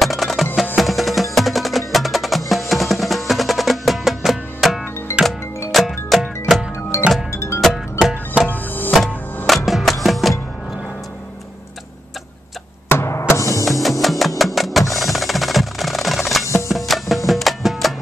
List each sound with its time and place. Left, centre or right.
0.0 s music: centre
0.7 s wood block: centre
5.1 s music: left
5.7 s music: centre
6.9 s music: left
8.5 s music: left
9.5 s music: centre
12.9 s music: left
13.3 s music: left
13.7 s music: centre
14.4 s percussion: centre
16.6 s music: centre